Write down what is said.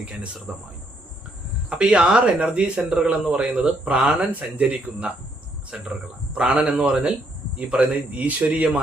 അനുസൃതമായി. അപ്പൊ ഈ 6 എനർജി സെന്ററുകൾ എന്ന് പറയുന്നത് പ്രാണൻ സഞ്ചരിക്കുന്ന സെന്ററുകളാണ്. പ്രാണൻ എന്ന് പറഞ്ഞാൽ ഈ പറയുന്ന ഈശ്വരീയമായ